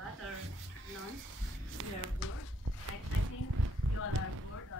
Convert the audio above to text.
Or lunch. We are bored. I think you all are bored.